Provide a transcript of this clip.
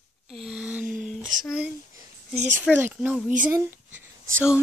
And this one is just for like no reason. So.